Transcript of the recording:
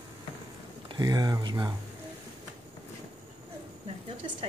Take it out of his mouth. No, he'll just take.